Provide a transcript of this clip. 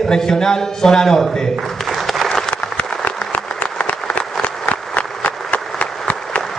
Regional Zona Norte.